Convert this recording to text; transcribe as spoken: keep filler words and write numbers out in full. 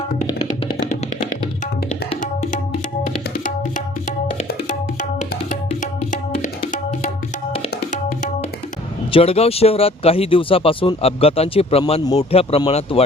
जळगाव शहरात काही दिवसापासून अपघातांचे प्रमाण मोठ्या प्रमाणात वाढ.